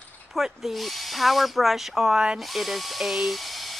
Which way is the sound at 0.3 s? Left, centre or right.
Centre.